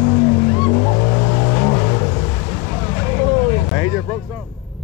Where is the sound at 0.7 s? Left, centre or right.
Left.